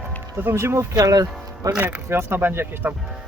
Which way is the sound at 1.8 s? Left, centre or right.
Right.